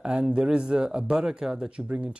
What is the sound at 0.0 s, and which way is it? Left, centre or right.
Speech, centre.